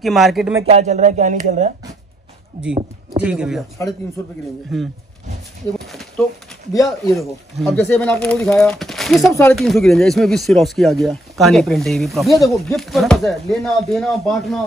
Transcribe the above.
कि मार्केट में क्या चल रहा है क्या नहीं चल रहा है। जी ठीक है भैया, 350 रुपये की रेंज है। तो भैया ये देखो, अब जैसे मैंने आपको वो दिखाया, ये सब 350 की रेंज है। इसमें भी सिरोस्की आ गया, कानी प्रिंट है ये भी। भैया देखो गिफ्ट पर्पस है, लेना देना बांटना।